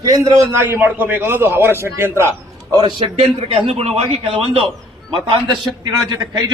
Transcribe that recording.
ಕೇಂದ್ರವನ್ನಾಗಿ ಮಾಡ್ಕೋಬೇಕು ಅನ್ನೋದು ಅವರ ಷಡ್ಯಂತ್ರ. ಅವರ ಷಡ್ಯಂತ್ರಕ್ಕೆ ಅನುಗುಣವಾಗಿ ಕೆಲವೊಂದು ಮತಾಂಧ ಶಕ್ತಿಗಳ ಜೊತೆ ಕೈ.